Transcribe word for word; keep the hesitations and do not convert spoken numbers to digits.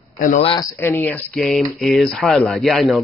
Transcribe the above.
And the last N E S game is Hydlide. Yeah, I know.